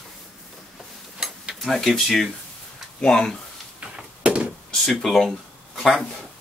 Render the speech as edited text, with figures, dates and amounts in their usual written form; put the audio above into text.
That gives you one super long clamp.